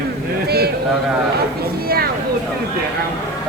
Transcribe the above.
แล้วก็ Official พูดชื่อเสียงเอา